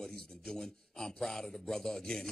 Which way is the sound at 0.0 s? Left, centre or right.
Centre.